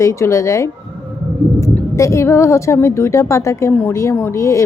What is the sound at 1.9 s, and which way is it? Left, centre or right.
A woman's voice, left.